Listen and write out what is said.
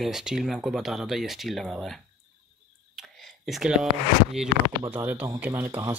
Steel मैं आपको बता रहा था, ये स्टील लगा हुआ है। इसके अलावा ये जो मैं आपको बता देता हूँ कि मैंने कहाँ।